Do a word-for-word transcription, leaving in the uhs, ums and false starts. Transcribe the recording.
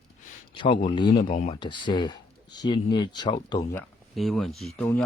ခြောက်ကိုလေးနဲ့ပေါင်းမှသုံးဆယ် ရှစ် နှစ် ခြောက် သုည လေးပွင့်ကြီးသုည။